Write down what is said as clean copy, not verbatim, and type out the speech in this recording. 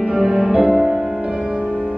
(no speech)